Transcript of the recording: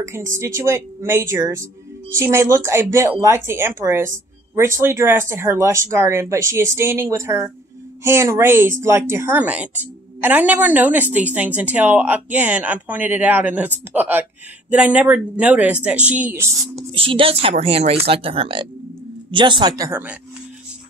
Constituent majors. She may look a bit like the Empress, richly dressed in her lush garden, but she is standing with her hand raised like the hermit. And I never noticed these things until, again, I pointed it out in this book, that I never noticed that she does have her hand raised like the hermit, just like the hermit.